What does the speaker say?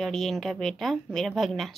और ये इनका बेटा मेरा भगना।